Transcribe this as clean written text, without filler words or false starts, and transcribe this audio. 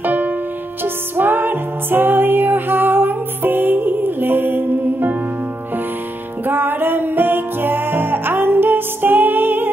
Just wanna tell you how I'm feeling. Gotta make you understand.